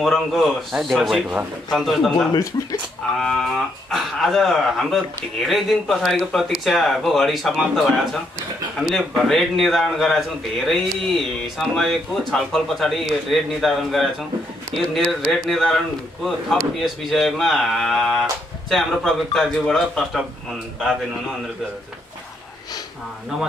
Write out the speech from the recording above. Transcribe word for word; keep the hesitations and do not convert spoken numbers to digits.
मोरङको सचिव सन्तोष दङ्गाल। आज हाम्रो धेरै दिन पछाडिको प्रतीक्षाको घडी समाप्त भएको छ। हामीले रेट निर्धारण गरेका छौँ, धेरै समयको छलफल पछाडि यो रेट निर्धारण गरेका छौँ। यो रेट निर्धारणको थप यस विषयमा चाहिँ हाम्रो प्रवक्ताज्यूबाट प्रश्न पारिदिनु हुन अनुरोध गर्दछु। नमस्कार।